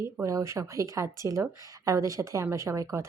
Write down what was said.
ওরাও সবাই খাচ্ছিল আর ওদের সাথে আমরা সবাই কথা।